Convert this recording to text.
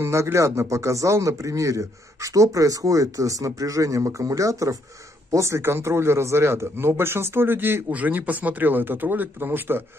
Наглядно показал на примере, что происходит с напряжением аккумуляторов после контроллера заряда. Но большинство людей уже не посмотрело этот ролик, потому что